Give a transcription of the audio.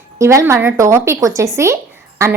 ఇవాళ మన టాపిక్ వచ్చేసి.